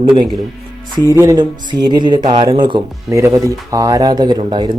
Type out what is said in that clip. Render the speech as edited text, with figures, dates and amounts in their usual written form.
ഉള്ളുവെങ്കിലും സീരിയലിനും സീരിയലിലെ താരങ്ങൾക്കും നിരവധി ആരാധകരുണ്ടായിരുന്നു.